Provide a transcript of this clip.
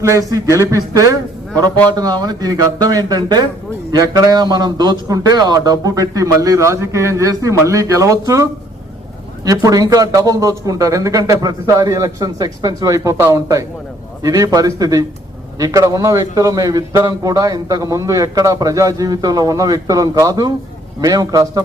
వేసి గెలిపిస్తే పొరపాటునామని దీనికి అర్థం ఏంటంటే, ఎక్కడైనా మనం దోచుకుంటే ఆ డబ్బు పెట్టి మళ్ళీ రాజకీయం చేసి మళ్ళీ గెలవచ్చు. ఇప్పుడు ఇంకా డబుల్ దోచుకుంటారు, ఎందుకంటే ప్రతిసారి ఎలక్షన్స్ ఎక్స్పెన్సివ్ అయిపోతా ఉంటాయి. ఇది పరిస్థితి. ఇక్కడ ఉన్న వ్యక్తులు మేమిద్దరం కూడా ఇంతకు ముందు ఎక్కడా ప్రజా జీవితంలో ఉన్న వ్యక్తులం కాదు. మేము కష్ట.